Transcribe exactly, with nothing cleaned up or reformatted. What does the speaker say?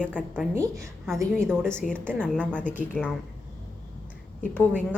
Cut பண்ணி அதையும் இதோடு சேர்த்து நல்லா வதக்கிக்கலாம். இப்போது வெங்காயம்.